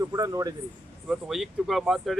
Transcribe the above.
ಕೂಡ ನೋಡಿದಿರಿ. ಇವತ್ತು ವೈಯಕ್ತಿಕವಾಗಿ ಮಾತಾಡಿ.